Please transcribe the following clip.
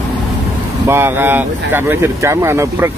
បាទករណីឃាតកម្មនៅព្រឹក។